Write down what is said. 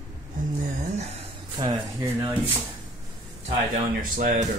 And then kind of here now you can tie down your sled or